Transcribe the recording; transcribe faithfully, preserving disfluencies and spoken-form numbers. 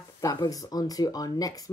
That brings us on to our next